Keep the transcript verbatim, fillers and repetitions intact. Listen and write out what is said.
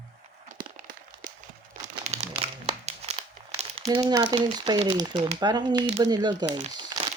Ayan. Tignan lang natin yung expiration. Parang iniiba nila, guys.